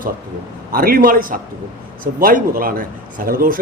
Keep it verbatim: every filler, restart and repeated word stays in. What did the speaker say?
சாத்துவோம், அரளிமாலை சாத்துவோம். செவ்வாய் முதலான சகலதோஷ.